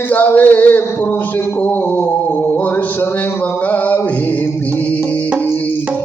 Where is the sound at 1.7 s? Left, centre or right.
Left.